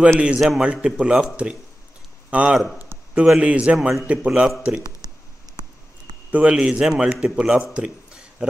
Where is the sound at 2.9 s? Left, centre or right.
Right.